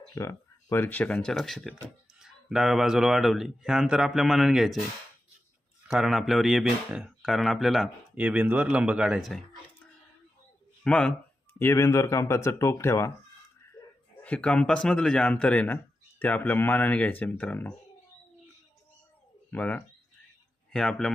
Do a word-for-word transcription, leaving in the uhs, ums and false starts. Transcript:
किंवा परीक्षकांच्या लक्षात येतं. डाव्या बाजूला वाढवली. हे अंतर आपल्या मनाने घ्यायचं आहे, कारण आपल्यावर ए बिन कारण आपल्याला ए बिंदूवर लंब काढायचं आहे. मग ए बिंदूवर कंपासचं टोक ठेवा. हे कंपासमधलं जे अंतर आहे ना, ते आपल्या मनाने घ्यायचं आहे मित्रांनो. बघा, हे आपल्या.